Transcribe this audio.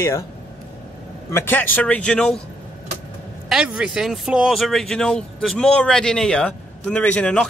Here, moquette's original, everything, floor's original. There's more red in here than there is in a